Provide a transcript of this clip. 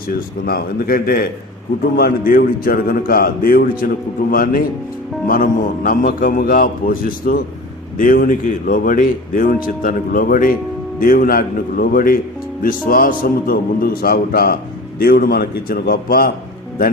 చేసుకుందాం. ఎందుకంటే కుటుంబాన్ని దేవుడిచ్చాడు కనుక దేవుడిచ్చిన కుటుంబాన్ని మనము నమ్మకముగా పోషిస్తూ దేవునికి లోబడి, దేవుని చిత్తానికి లోబడి, దేవుని ఆజ్ఞకు లోబడి విశ్వాసముతో ముందుకు సాగుట దేవుడు మనకిచ్చిన గొప్ప.